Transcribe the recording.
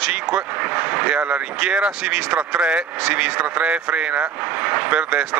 5 e alla ringhiera sinistra 3, sinistra 3 frena, per destra.